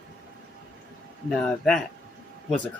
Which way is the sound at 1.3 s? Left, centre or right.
Centre.